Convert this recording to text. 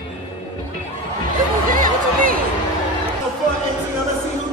This is it. What you mean?